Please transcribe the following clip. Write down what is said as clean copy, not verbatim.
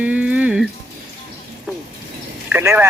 ม ก็เลยว่